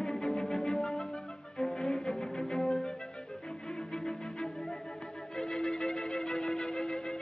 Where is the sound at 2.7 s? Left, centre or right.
Left.